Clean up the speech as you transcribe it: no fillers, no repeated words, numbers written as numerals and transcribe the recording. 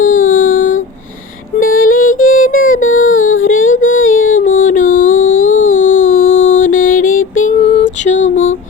నలిగిన నా హృదయమును నడిపించుము.